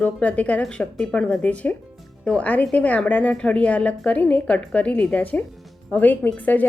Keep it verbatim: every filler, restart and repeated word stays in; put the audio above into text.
રોગપ્રતિકારક શક્તિ પણ વધે છે. તો આ રીતે મેં આમળાના ઠળિયા અલગ કરીને કટ કરી લીધા છે. હવે એક મિક્સર.